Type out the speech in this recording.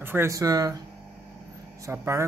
Frères et sœurs, ça paraît